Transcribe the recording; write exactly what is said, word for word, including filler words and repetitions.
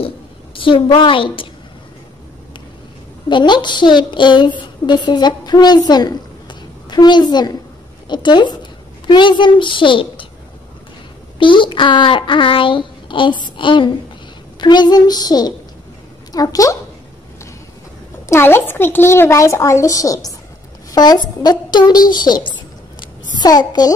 Cuboid. The next shape is, this is a prism. Prism. It is prism shaped. P R I S M. Prism shaped. Okay. Now let's quickly revise all the shapes. First, the two D shapes. Circle.